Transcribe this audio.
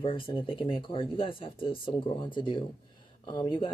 Reverse and the Thinking Man card. You guys have some growing to do. You guys.